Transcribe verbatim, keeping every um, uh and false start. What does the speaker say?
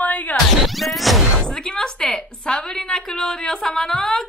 My God。続きまして、サブリナ・クローディオ様の。